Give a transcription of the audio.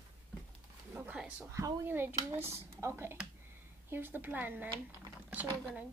Okay, so how are we gonna do this? Okay, here's the plan, man. So we're gonna